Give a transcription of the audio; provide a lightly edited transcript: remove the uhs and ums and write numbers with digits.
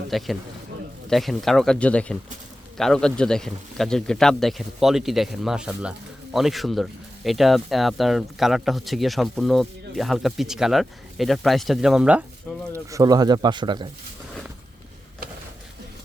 দেখেন দেখেন কারুকার্য দেখেন, কারুকার্য দেখেন, কাজের গেট আপ দেখেন, কোয়ালিটি দেখেন, মাশাআল্লাহ অনেক সুন্দর। এটা আপনার কালারটা হচ্ছে গিয়ে সম্পূর্ণ হালকা পিচ কালার। এটার প্রাইসটা দিলাম আমরা 16,500 টাকায়।